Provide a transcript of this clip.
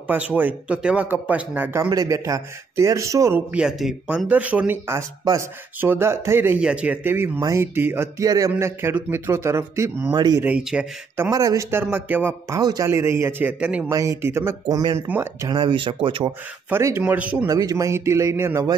કપાસ હોય તો તેવા કપાસના ગામડે બેઠા 1300 રૂપિયાથી 1500ની આસપાસ સોદા થઈ રહ્યા છે તેવી માહિતી અત્યારે અમને ખેડૂત મિત્રો તરફથી મળી રહી છે. તમારા વિસ્તારમાં કેવા ભાવ ચાલી રહ્યા છે તેની માહિતી તમે કોમેન્ટમાં જણાવી શકો છો. ફરી જ મળશું નવી જ માહિતી લઈને નવા.